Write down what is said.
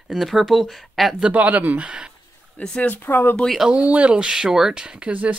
and the purple at the bottom. This is probably a little short because this